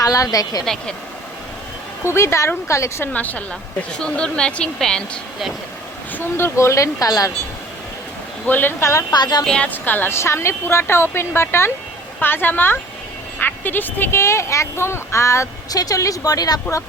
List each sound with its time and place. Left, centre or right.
0.0 s speech: left
0.6 s speech: centre
2.0 s a woman's voice: left
3.1 s a woman's voice: centre
6.1 s a woman's voice: left
8.4 s a woman's voice: left
8.8 s a woman's voice: left
9.1 s speech: left
9.4 s speech: centre
9.6 s a woman's voice: left
15.7 s speech: left